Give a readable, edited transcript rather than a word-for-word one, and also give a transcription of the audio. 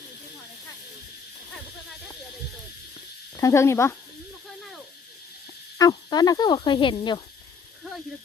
ทางเทิงนี่บ่ เอ้าตอนนั้นคือว่าเคยเห็นอยู่ เคย.